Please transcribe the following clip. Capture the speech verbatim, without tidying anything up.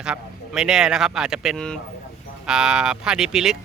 นะครับไม่แน่นะครับอาจจะเป็น อ่าผ้าดีปีลึก